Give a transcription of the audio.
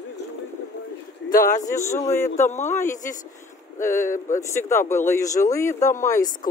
Да, здесь жилые дома, и здесь всегда было и жилые дома, и склады.